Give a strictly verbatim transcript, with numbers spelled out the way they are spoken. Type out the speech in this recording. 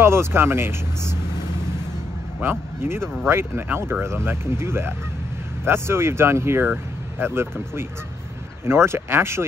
All those combinations? Well, you need to write an algorithm that can do that. That's what we've done here at Livcompleat. In order to actually